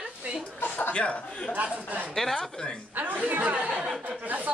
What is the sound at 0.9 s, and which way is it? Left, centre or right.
Speech, left.